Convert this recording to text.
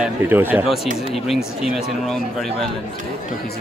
He does, and plus he brings the teammates in around him very well, and look, he's